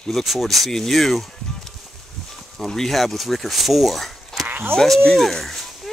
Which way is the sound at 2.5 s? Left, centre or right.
Centre.